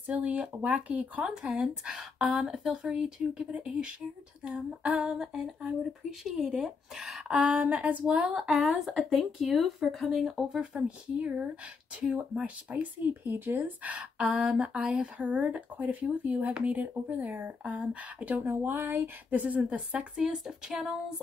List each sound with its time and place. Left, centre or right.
0.1 s speech: right
8.4 s speech: centre
10.7 s speech: right
13.3 s speech: right
14.1 s a sound: centre
14.6 s speech: centre
18.5 s speech: right
19.4 s speech: right; by 20.9 s centre